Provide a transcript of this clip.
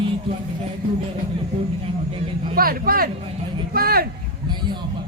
Tuan kedai tu dia ada telefon dengan geng-geng. Depan, depan. Depan. Nanya.